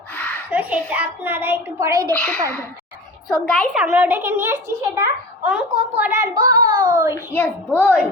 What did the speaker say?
তো সেটা আপনারা একটু পরেই দেখতে পারবেন। সো গাইস, আমরা ওটাকে নিয়ে এসেছি, সেটা অঙ্ক পড়ার বই। ইয়েস, বই।